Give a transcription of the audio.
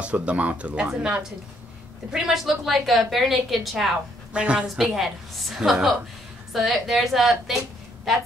With the mounted lion. That's a mounted. They pretty much look like a bare naked chow running around with this big head. So there's a thing. That's.